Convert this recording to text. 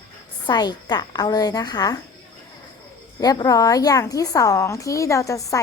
ใส่กะเอาเลยนะคะ เรียบร้อยอย่างที่สองที่เราจะใส่